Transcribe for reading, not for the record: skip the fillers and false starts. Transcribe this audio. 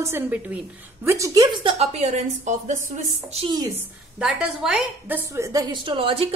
In between, which gives the appearance of the Swiss cheese. That is why the histological